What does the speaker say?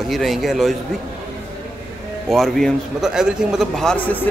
वही रहेंगे, एलॉयज भी, ORVMs, मतलब एवरीथिंग, मतलब बाहर से।